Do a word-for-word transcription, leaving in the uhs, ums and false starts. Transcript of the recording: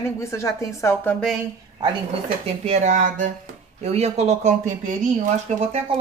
A linguiça já tem sal também, a linguiça é temperada. Eu ia colocar um temperinho, acho que eu vou até colocar.